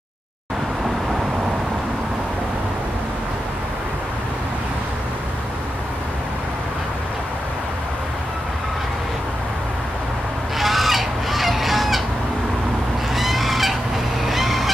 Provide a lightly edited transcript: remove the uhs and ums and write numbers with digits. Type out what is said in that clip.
(no speech)